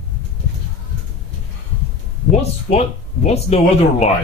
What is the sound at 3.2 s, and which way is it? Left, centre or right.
Speech, left.